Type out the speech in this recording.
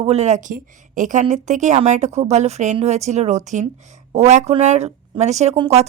বলে রাখি, এখানের থেকেই আমার একটা খুব ভালো ফ্রেন্ড হয়েছিল রথিন। ও এখন আর মানে সেরকম কথা।